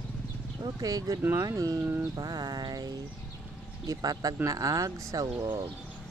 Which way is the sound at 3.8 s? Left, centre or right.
Right.